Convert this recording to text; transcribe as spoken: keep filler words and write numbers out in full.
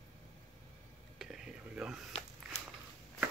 Okay, here we go.